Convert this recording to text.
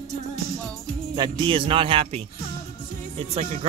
Whoa. That D is not happy. It's like a